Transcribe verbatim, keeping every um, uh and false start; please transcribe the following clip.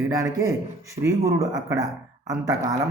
చేయడానికే శ్రీగురుడు అక్కడ అంతకాలం.